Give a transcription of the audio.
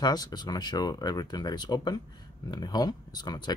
Task is going to show everything that is open, and then the home is going to take